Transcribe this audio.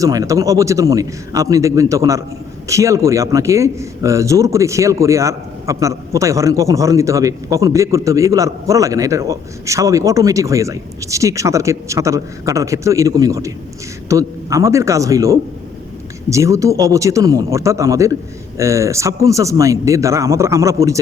হয় না। তখন অবচেতন মনে আপনি দেখবেন তখন আর খেয়াল করে আপনাকে জোর করে খেয়াল করে আর আপনার কোথায় হরেন, কখন হর্ন দিতে হবে, কখন ব্রেক করতে হবে, এগুলো আর করা লাগে না। এটা স্বাভাবিক অটোমেটিক হয়ে যায়। ঠিক সাঁতার কাটার ক্ষেত্রেও এরকমই ঘটে। তো আমাদের কাজ হইল, যেহেতু অবচেতন মন অর্থাৎ আমাদের সাবকনসিয়াস মাইন্ডের দ্বারা আমরা পরিচালিত।